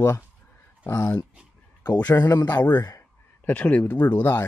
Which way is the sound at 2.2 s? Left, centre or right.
Left.